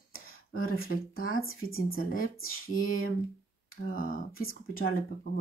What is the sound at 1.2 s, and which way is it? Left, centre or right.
Speech, left.